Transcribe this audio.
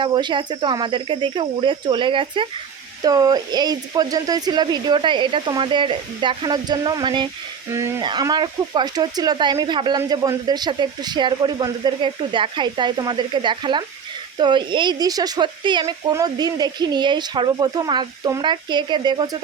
বসে আছে, তো আমাদেরকে দেখে উড়ে চলে গেছে। তো এই পর্যন্তই ছিল ভিডিওটা, এটা তোমাদের দেখানোর জন্য, মানে আমার খুব কষ্ট হচ্ছিলো, তাই আমি ভাবলাম যে বন্ধুদের সাথে একটু শেয়ার করি, বন্ধুদেরকে একটু দেখাই, তাই তোমাদেরকে দেখালাম। তো এই দৃশ্য সত্যিই আমি কোনো দিন দেখিনি, এই সর্বপ্রথম। আর তোমরা কে কে দেখেছো?